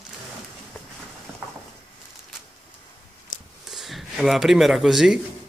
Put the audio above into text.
Allora, prima era così.